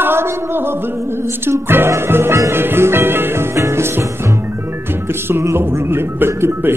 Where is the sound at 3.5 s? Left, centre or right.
Right.